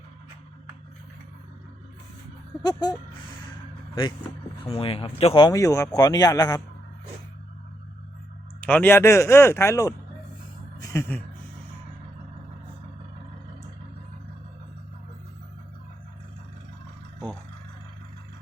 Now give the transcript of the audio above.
เฮ้ยขโมยครับ เจ้าของไม่อยู่ครับ ขออนุญาตแล้วครับ ขออนุญาตเด้อเออท้ายรถ โอ้